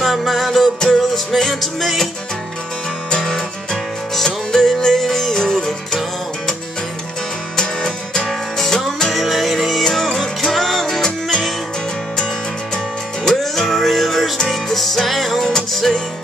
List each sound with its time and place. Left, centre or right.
0.0 s music: centre
3.1 s music: centre
7.5 s music: centre
9.1 s music: centre
12.7 s music: centre